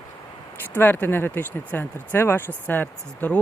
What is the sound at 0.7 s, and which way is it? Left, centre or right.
Speech, left.